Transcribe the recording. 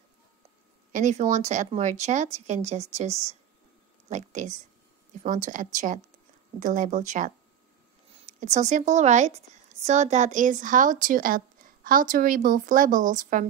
And if you want to add more chat, you can just choose like this. If you want to add chat, the label chat. It's so simple, right? So that is how to remove labels from